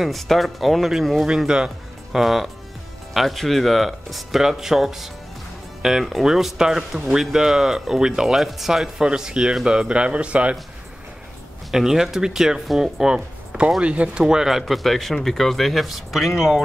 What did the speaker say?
And start on removing the actually the strut shocks, and we'll start with the left side first here, the driver's side. And you have to be careful, or probably have to wear eye protection because they have spring-loaded.